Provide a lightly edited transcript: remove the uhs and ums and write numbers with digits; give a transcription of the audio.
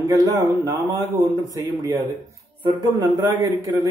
அங்கெல்லாம் நாமாக ஒன்றும் செய்ய முடியாது. சொர்க்கம் நன்றாக இருக்கிறது.